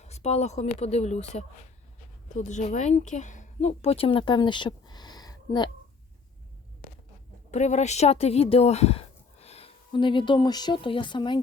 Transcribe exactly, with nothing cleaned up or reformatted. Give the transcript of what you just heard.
Спалахом і подивлюся. Тут живеньке. Ну, потім, напевне, щоб не превращати відео у невідомо що, то я саменько.